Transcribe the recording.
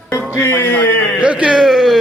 흑기.